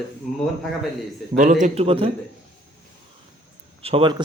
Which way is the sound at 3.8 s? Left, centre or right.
Centre.